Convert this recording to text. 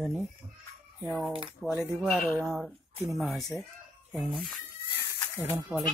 এওঁ পোৱালি দিব আৰু এওঁৰ 3 মাহ হৈছে প্ৰেগনেণ্ট। এইখন পোৱালি।